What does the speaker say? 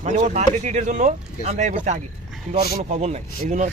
মানে ওর বার্থডে ট্রিটের জন্য আমরা এই পড়ছি আগে, কিন্তু ওর কোনো খবর নাই, এই জন্য।